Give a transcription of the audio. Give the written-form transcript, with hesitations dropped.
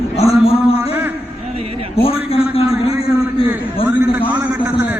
அதன் மூலமாக கோடிக்கணக்கான இளைஞர்களுக்கு வருகின்ற காலகட்டத்தில்.